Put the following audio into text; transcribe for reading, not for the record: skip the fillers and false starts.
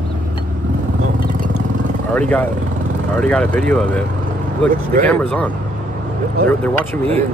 I already got a video of it. Look, the camera's on. They're watching me eat.